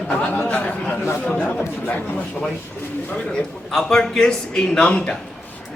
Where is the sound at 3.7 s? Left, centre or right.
Centre.